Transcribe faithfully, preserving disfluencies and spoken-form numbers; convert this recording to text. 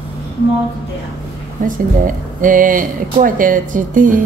Nó xin để ê qua chỉ chỉ đi.